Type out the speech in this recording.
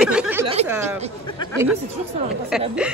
Là, ça... Mais nous, c'est toujours ça, hein, quand c'est la bouffe.